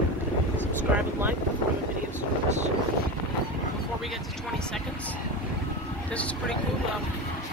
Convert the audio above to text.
Subscribe and like before the video starts. Before we get to 20 seconds. This is pretty cool though.